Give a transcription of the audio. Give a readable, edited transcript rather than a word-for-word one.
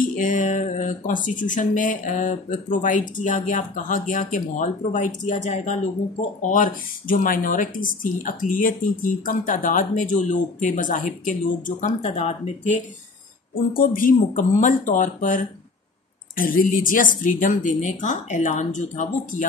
Constitution में provide किया गया। कहा गया कि माहौल प्रोवाइड किया जाएगा लोगों को और जो माइनॉरिटीज़ थी, अकलियतें थी, कम तादाद में जो लोग थे, मज़ाहिब के लोग जो कम तादाद में थे, उनको भी मुकम्मल तौर पर रिलीजियस फ्रीडम देने का ऐलान जो था वो किया।